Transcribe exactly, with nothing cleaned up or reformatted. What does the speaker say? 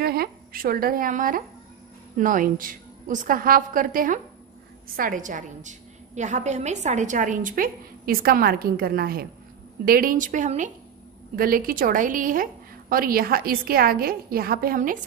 जो है शोल्डर है हमारा नौ इंच, उसका हाफ करते हम साढ़े चार इंच। यहाँ पे हमें साढ़े चार इंच पे इसका मार्किंग करना है। डेढ़ इंच पे हमने गले की चौड़ाई ली है और यहाँ इसके आगे यहाँ पे हमने।